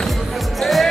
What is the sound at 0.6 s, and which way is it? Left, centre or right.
Music, centre.